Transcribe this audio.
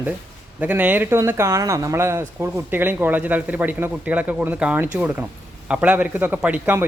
ഇതൊക്കെ നേരിട്ട് ഒന്ന് കാണണം. നമ്മളെ സ്കൂൾ കുട്ടികളെയും കോളേജ് തലത്തിൽ പഠിക്കുന്ന കുട്ടികളൊക്കെ കൊണ്ടുവന്ന് കാണിച്ചു കൊടുക്കണം. അപ്പോഴേ അവർക്ക് ഇതൊക്കെ പഠിക്കാൻ പറ്റും.